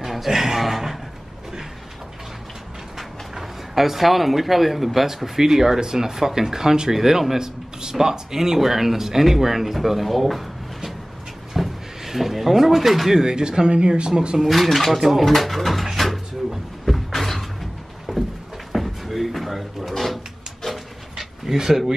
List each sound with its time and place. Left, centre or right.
0.0 s a sound: centre
0.3 s speech: centre
3.0 s speech: centre
11.5 s a sound: centre
13.1 s speech: right
14.5 s speech: centre
15.2 s speech: centre
16.0 s cupboard open or close: centre
18.1 s a sound: centre
18.7 s a sound: centre
19.9 s drawer open or close: centre
20.6 s dog: centre
21.5 s speech: centre